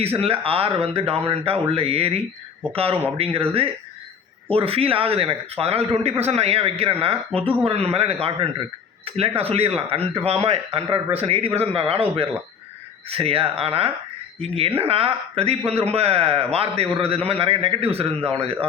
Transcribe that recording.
சீசனில் ஆர் வந்து டாமினண்ட்டாக உள்ளே ஏறி உட்காரும் அப்படிங்கிறது ஒரு ஃபீல் ஆகுது எனக்கு. ஸோ அதனால் 20% நான் ஏன் வைக்கிறேன்னா, முத்துக்குமரன் மேலே எனக்கு கான்ஃபிடென்ட் இருக்குது. இல்லாட்டி நான் சொல்லிடலாம் கன்ஃபார்மாக 100% 80% நான் ராணுவ போயிடலாம், சரியா? ஆனால் இங்கே என்னென்னா, பிரதீப் வந்து ரொம்ப வார்த்தை விடுறது, இந்த மாதிரி நிறைய நெகட்டிவ்ஸ் இருந்தது அவனுக்கு.